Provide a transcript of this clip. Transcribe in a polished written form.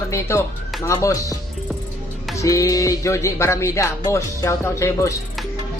Dito, mga boss. Si Joji Baramida, boss, shout out sa'yo, boss.